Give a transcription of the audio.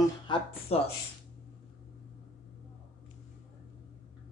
Hot sauce.